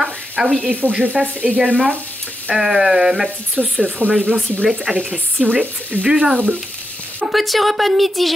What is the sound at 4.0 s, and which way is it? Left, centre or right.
Speech, right.